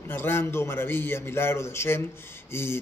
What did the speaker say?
Narrando maravillas, milagros de Hashem y